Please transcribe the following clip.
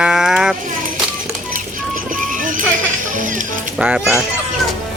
บ ไปไป